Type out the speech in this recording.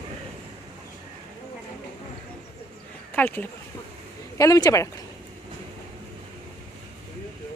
1/4 kilo எலுமிச்சை பழம்.